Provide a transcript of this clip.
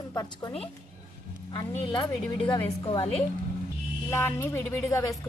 పరుచుకొని అన్నీ ఇలా విడివిడిగా వేసుకోవాలి. ఇలా అన్నీ విడివిడిగా వేసుకున్న.